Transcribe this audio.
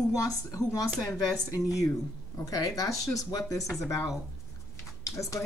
Who wants to invest in you. Okay, that's just what this is about. Let's go ahead.